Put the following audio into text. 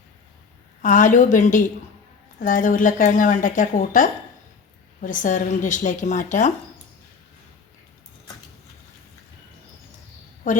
ആലു ബെണ്ടി, അതായത് ഉരുളക്കിഴങ്ങ് വെണ്ടയ്ക്ക കൂട്ട് ഒരു സെർവിങ് ഡിഷിലേക്ക് മാറ്റാം. ഒരു